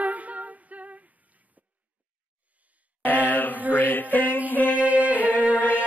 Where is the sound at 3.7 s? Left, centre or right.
Left.